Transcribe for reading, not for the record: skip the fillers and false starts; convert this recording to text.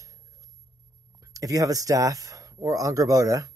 If you have a staff or Angrboda,